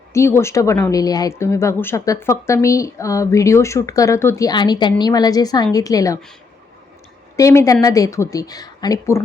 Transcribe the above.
ती गोष्ट बनवलेली आहे. तुम्ही बघू शकतात, फक्त मी व्हिडिओ शूट करत होती आणि त्यांनी मला जे सांगितलेलं ते मी त्यांना देत होती आणि पूर्ण.